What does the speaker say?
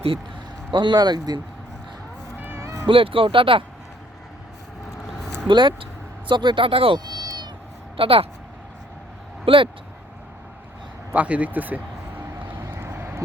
অন্য আর একদিন। বুলেট কও tata, bullet chocolate tata কও, টাটা বুলেট। পাখি দেখতেছে।